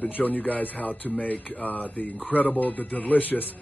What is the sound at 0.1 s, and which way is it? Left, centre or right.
Speech, left.